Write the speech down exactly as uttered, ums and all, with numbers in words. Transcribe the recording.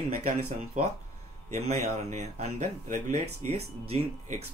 Mechanism for M I R N A and then regulates is gene.